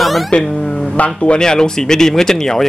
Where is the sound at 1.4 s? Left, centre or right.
Centre.